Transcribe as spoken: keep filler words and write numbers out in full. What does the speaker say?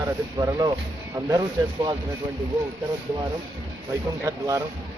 అతి త్వరలో అందరూ చేసుకోవాల్సినటువంటి ఉత్తర ద్వారం వైకుంఠ ద్వారం.